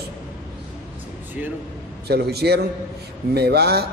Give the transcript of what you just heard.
Se los hicieron. Me va.